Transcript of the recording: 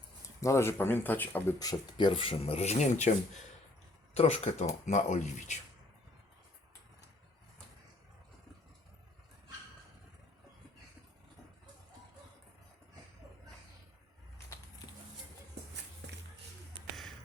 Należy pamiętać, aby przed pierwszym rżnięciem troszkę to naoliwić.